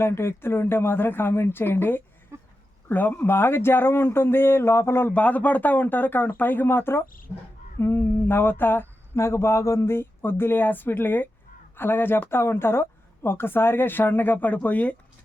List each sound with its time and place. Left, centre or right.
0.0 s speech: left
2.3 s a sound: right
2.9 s speech: left
5.0 s speech: centre